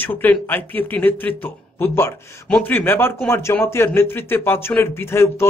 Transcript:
ছুটলেন IPFT নেতৃত্ব। বুধবার মন্ত্রী মেবার কুমার জমাতিয়ার নেতৃত্বে 5 জনের বিধায়ক দল।